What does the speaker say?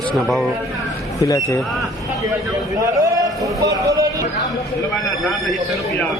ના ભાવ ખુલ્યા છે. 60-70 રૂપિયા.